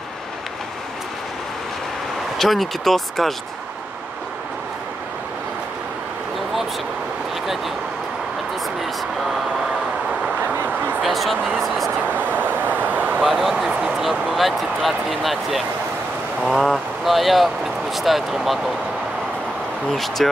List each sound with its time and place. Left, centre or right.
2.3 s speech: centre
10.4 s a sound: right
11.0 s speech: centre
12.1 s vehicle: right
13.2 s speech: centre
19.9 s speech: centre